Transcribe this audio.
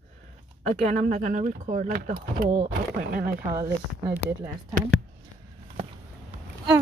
Again, I'm not gonna record like the whole appointment like how I did last time.